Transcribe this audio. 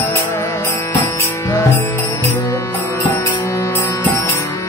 Hare.